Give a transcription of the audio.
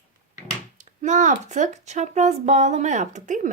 Ne yaptık? Çapraz bağlama yaptık değil mi?